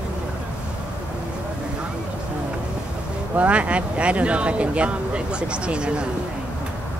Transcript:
Well, I don't know if I can get 16 or not.